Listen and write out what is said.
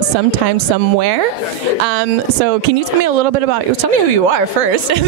Sometime Somewhere. So can you tell me a little bit about, tell me who you are first,